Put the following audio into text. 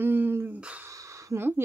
Non, il